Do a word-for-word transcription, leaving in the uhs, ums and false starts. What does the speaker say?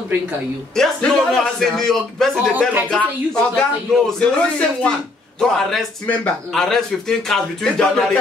Bring you. Yes, no, no, as in the person dey tell Oh, okay. Oga. You say you Oga, no, say The road safety only one don arrest member. Arrest fifteen cars between They January.